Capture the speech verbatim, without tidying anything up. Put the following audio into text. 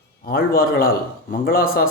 ஆழ்வார்களால் மங்களாசாசனம்.